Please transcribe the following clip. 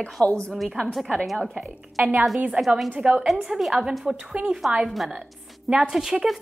Holes when we come to cutting our cake. And now these are going to go into the oven for 25 minutes. Now to check if